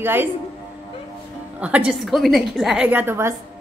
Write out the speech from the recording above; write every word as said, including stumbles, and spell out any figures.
Guys, और जिसको भी नहीं खिलाया गया तो बस।